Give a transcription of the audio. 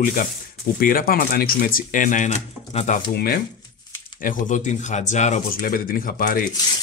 Που πήρα. Πάμε να τα ανοίξουμε έτσι ένα-ένα να τα δούμε. Έχω εδώ την χατζάρα, όπως βλέπετε, την είχα πάρει.